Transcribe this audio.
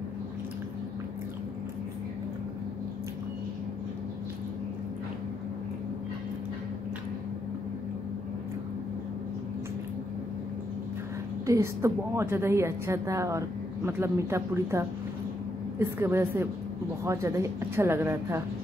Test तो बहुत ज़्यादा ही अच्छा था और मतलब मीठा पूरी था, इसके वजह से बहुत ज़्यादा ही अच्छा लग रहा था।